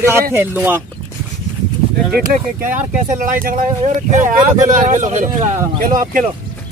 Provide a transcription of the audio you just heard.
आप खेल लूंगा। क्या यार कैसे लड़ाई झगड़ा यार, खेलो खेलो यार, खेलो खेलो खेलो आप खेलो।